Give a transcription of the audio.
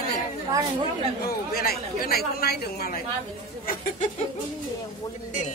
औ बेलाय होनायखौ नायदों मालाय।